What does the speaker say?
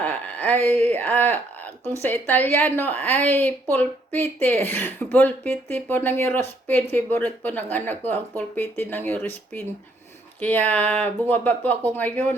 Ay kung sa Italiano ay polpette. Polpette po ng Eurospin. Favorite po ng anak ko ang polpette ng Eurospin. Kaya bumaba po ako ngayon.